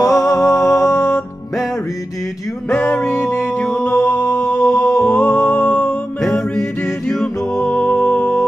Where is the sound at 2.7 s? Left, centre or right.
Centre.